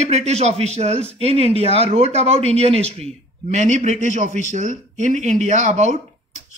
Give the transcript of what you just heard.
British officials in India wrote about Indian history. Many British officials in India about.